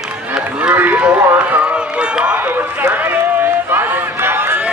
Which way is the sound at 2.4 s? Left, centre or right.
Right.